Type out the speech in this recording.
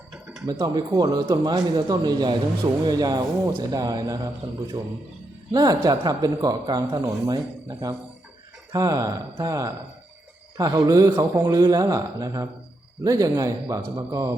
ไม่ต้องไปโค่นเลยต้นไม้มีแต่ต้นใหญ่ๆสูงๆยาวๆโอ้เสียดายนะครับท่านผู้ชม น่าจะทำเป็นเกาะกลางถนนไหมนะครับ ถ้าเขารื้อเขาคงรื้อแล้วล่ะนะครับหรือยังไงบ่าวสมบัติก็